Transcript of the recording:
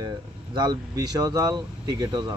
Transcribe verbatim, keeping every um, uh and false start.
জাল, বিষও জাল, টিকিটও জাল।